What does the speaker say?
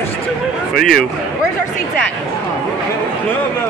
For you. Where's our seats at?